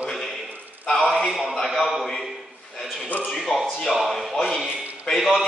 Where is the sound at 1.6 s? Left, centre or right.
Centre.